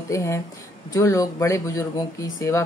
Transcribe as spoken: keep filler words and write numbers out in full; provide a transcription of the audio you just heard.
होते हैं। जो लोग बड़े बुजुर्गों की सेवा।